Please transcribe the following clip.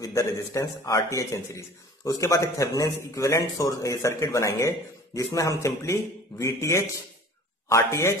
With the resistance RTH in series. उसके बाद एक Thevenin's equivalent source circuit बनाएंगे जिसमें हम simply VTH, RTH।